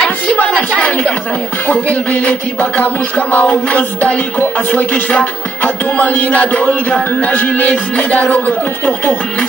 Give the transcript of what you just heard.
Спасибо начальникам за это. Купил билеты боковушкам, а увез далеко от свой кишлак. А думал ненадолго, на железной дороге. Тух-тух-тух.